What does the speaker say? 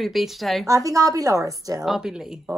We be today? I think I'll be Laura still. I'll be Lee.